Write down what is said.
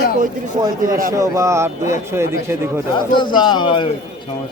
3500 বা আর 200-100 এদিক সেদিক হতে পারে।